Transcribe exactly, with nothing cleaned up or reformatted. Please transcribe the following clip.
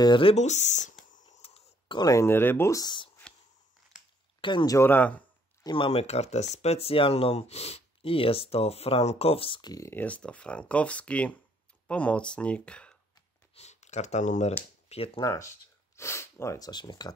Rybus, kolejny rybus, Kędziora i mamy kartę specjalną i jest to Frankowski. Jest to Frankowski, pomocnik, karta numer piętnaście. No i coś mi